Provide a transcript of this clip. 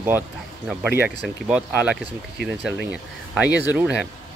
बहुत बढ़िया किस्म की, बहुत आला किस्म की चीज़ें चल रही हैं। हाँ, ये ज़रूर है।